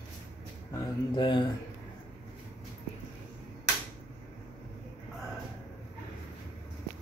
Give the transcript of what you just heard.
And